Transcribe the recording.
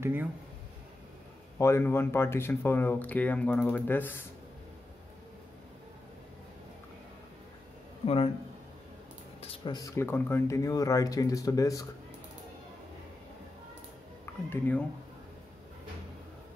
Continue. All in one partition for, okay, I'm gonna go with this. I'm gonna just press click on continue, write changes to disk, continue.